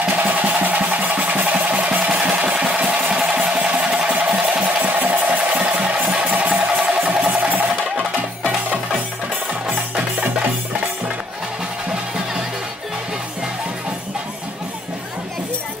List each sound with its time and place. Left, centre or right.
0.2 s music: right
4.2 s a sound: right
7.2 s music: right
9.7 s music: right